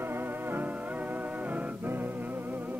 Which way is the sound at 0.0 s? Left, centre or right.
Right.